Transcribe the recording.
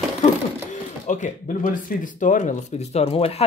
Okay بلبل Speed Storm، يلا Speed Storm هو الحل.